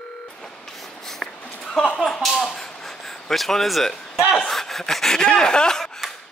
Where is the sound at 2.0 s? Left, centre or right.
Centre.